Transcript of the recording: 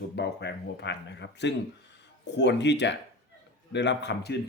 สุดเบาแขวงหัวพันนะครับ ซึ่ง ควรที่จะ ได้รับคำชื่น